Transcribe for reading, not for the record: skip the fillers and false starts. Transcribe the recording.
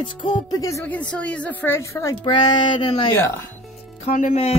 It's cool because we can still use the fridge for like bread and like condiments.